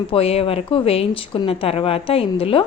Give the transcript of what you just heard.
పోయే వరకు వేయించుకున్న తర్వాత ఇందులో